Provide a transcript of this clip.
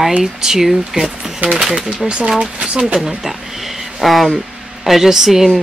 Buy two, get the third 50% off, something like that. I just seen